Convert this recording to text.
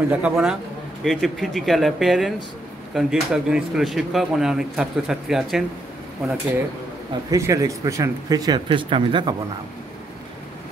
দেখাবো না। এই হচ্ছে ফিজিক্যাল অ্যাপিয়ারেন্স, কারণ যেহেতু একজন স্কুলের শিক্ষক, ওনার অনেক ছাত্রছাত্রী আছেন, ওনাকে facial expression, facial ফেসটা আমি দেখাবো না।